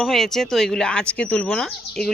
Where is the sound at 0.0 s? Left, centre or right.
Centre.